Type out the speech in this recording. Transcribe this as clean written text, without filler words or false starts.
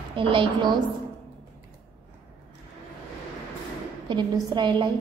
LI close, फिर एक दूसरा LI।